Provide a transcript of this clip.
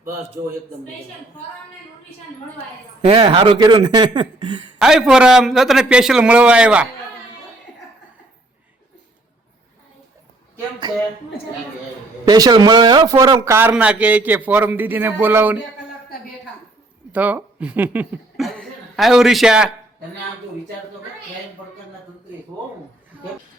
બસ જો, એકદમ મજામાં. હે, સારું કર્યું ને. હાય ફોરમ, જો તને સ્પેશિયલ મળવા આવ્યા. કેમ છે? સ્પેશિયલ મળવા આવ્યા ફોરમ, કાર ના કે ફોરમ દીદીને બોલાવો ને. તો આવ્યું રીશા. તને આમ તો વિચાર તો કર, ક્રાઈમ પડકારના તંત્રી છો હું.